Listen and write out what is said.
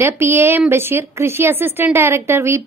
PAM Basheer, കൃഷി assistant director V.